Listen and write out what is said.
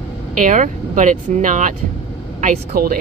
air, but it's not ice cold air.